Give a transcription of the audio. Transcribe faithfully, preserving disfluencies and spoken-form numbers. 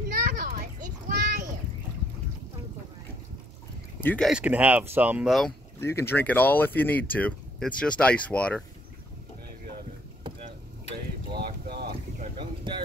Not ours. It's Ryan. Uncle Ryan. You guys can have some, though. You can drink it all if you need to. It's just ice water. Got that bay blocked off. Like, don't dare.